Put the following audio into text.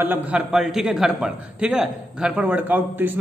मतलब घर पर, ठीक है, घर पर, ठीक है, घर पर वर्कआउट 30।